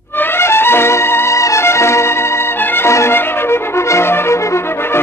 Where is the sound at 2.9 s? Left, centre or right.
Left.